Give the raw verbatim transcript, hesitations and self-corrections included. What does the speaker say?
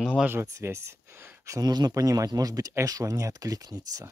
Налаживать связь, что нужно понимать, может быть, Эшуа не откликнется.